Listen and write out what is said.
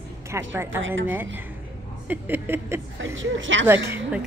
Cat butt oven mitt. Look, look.